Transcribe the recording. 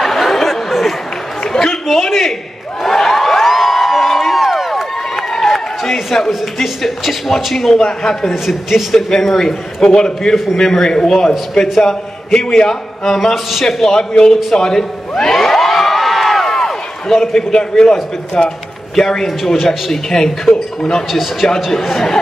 Good morning! Jeez, that was a distant, just watching all that happen, it's a distant memory, but what a beautiful memory it was. But here we are, MasterChef Live, we all excited? A lot of people don't realise, but Gary and George actually can cook. We're not just judges.